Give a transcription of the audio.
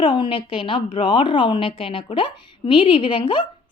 Round neck అయినా, broad round neck అయినా కూడా మీరు ఈ విధంగా.